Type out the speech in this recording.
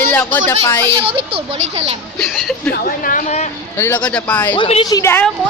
เราก็จะไป เขาเรียกว่าพี่ตูนบอดี้สแลม สระว่ายน้ำฮะ ตอนนี้เราก็จะไป อุ้ยไม่ได้สีแดงแล้วกู